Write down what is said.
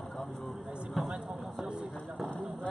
C'est pour mettre en confiance.